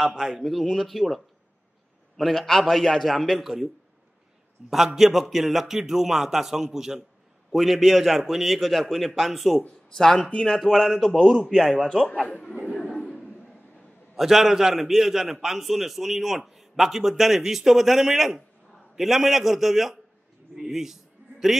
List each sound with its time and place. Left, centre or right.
0.0 s a man's voice: centre
4.6 s a man's voice: centre
10.6 s a man's voice: centre
14.1 s a man's voice: centre
20.5 s a sound: centre